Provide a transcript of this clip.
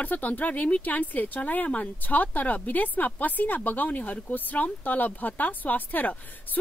अर्थतन्त्र रेमिट्यान्सले चलायमान छ, तर विदेशमा पसिना बगाउनेहरूको श्रम, तलब भत्ता, स्वास्थ्य र।